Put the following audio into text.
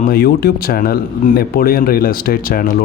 நம்ம YouTube channel Napoleon real estate சேனலோட.